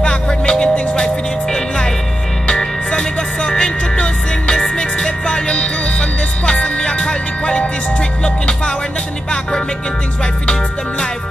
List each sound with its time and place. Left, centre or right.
0.3 s music: left